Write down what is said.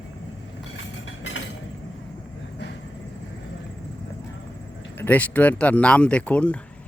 রেস্টুরেন্টটার নাম দেখুন,